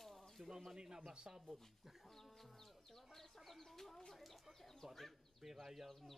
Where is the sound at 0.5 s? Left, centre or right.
Right.